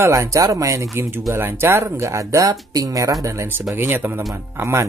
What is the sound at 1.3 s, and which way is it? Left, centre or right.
Speech, right.